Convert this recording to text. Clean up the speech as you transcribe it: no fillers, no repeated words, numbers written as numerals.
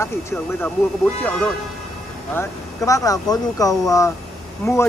Thị trường bây giờ mua có 4 triệu thôi. Đấy. Các bác nào có nhu cầu mua.